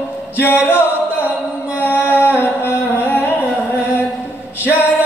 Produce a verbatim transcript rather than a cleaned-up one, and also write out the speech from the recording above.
Jaroh tamumat. Syara.